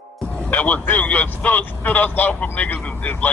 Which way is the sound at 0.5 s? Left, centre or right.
Left.